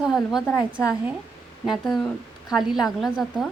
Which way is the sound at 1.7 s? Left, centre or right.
Centre.